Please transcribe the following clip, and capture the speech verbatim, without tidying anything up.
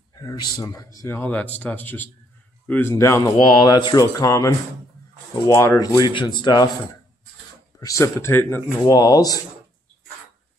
Here's some, see all that stuff's just oozing down the wall. That's real common. The water's leaching stuff and precipitating it in the walls.